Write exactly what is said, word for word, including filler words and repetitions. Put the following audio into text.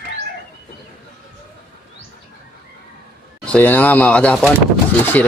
So yan na nga mga kadapan, sisira.